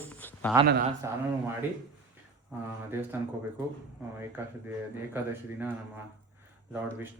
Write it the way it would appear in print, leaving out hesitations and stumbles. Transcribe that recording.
ನಾನು ಸ್ನಾನನೂ ಮಾಡಿ ದೇವಸ್ಥಾನಕ್ಕೆ ಹೋಗಬೇಕು. ಏಕಾದಶಿ ದಿನ ನಮ್ಮ ಲಾರ್ಡ್ ವಿಷ್ಣು.